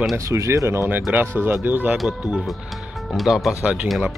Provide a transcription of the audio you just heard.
Não é sujeira não, né? Graças a Deus, água turva. Vamos dar uma passadinha lá.